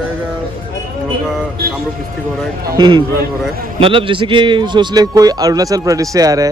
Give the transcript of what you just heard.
हम लोग का कामरूप डिस्ट्रिक्ट हो रहा है, कामरूप रूरल हो रहा है। मतलब जैसे कि सोच ले कोई अरुणाचल प्रदेश से आ रहा है।